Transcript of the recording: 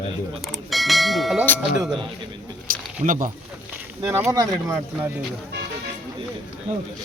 Hello RDO గారు. ఉండబ్బా. నేను అమర్నాథ్ రెడ్డి మాట్లాడుతున్నా ఆర్డీఓ గారు.